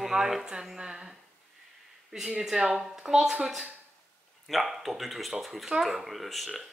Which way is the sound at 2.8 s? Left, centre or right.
Centre.